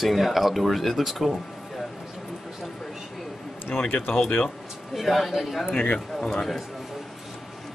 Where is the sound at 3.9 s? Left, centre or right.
Left.